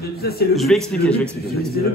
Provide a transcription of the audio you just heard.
Je vais expliquer, je vais expliquer.